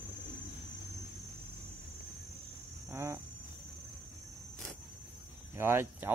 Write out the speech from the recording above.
Đó. Rồi chậu.